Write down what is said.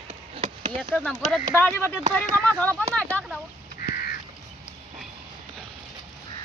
एकच ना परत दाजीबा ते तरीचा मसाला पण नाही टाकला हो.